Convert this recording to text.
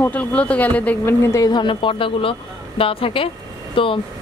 হোটেলগুলোতে গেলে দেখবেন কিন্তু এই ধরনের পর্দাগুলো দেওয়া থাকে। তো।